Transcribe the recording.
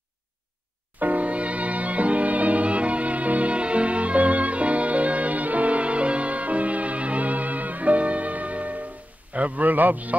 Every love song.